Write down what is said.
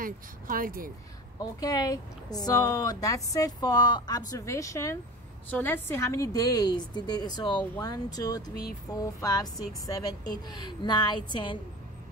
Hardened. Okay, so that's it for observation. So let's see how many days did they. So 1, 2, 3, 4, 5, 6, 7, 8, 9, 10.